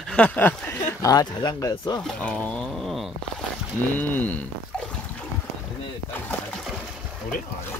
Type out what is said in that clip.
아, 자장가였어? 어. 너네 빨리. 우리? 아니.